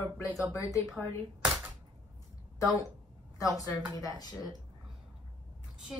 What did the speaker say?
Like a birthday party, don't serve me that shit. She